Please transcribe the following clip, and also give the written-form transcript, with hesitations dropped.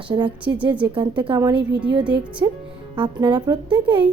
আশা রাখছি যে যেখান থেকে আমার এই ভিডিও দেখছেন আপনারা প্রত্যেকেই।